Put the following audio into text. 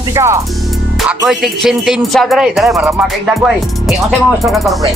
Tika. Ako'y tig-sentensya dre, dre marama kay dagway. Eh, unsay mga gusto ka pre?